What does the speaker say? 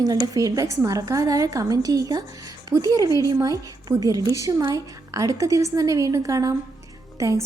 നിങ്ങളുടെ ഫീഡ്ബാക്ക്സ് മറക്കാതെ താഴെ കമൻറ്റ് ചെയ്യുക. പുതിയൊരു വീഡിയോയുമായി പുതിയൊരു ഡിഷുമായി അടുത്ത ദിവസം തന്നെ വീണ്ടും കാണാം. Thanks.